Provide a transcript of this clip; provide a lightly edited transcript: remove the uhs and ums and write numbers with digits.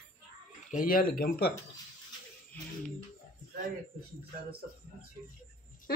గయ్యాలి గంప.